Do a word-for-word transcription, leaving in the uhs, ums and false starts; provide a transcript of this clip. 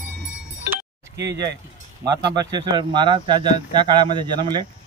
की जय. महात्मा बसवेश्वर महाराज त्या त्या काळामध्ये जन्मले.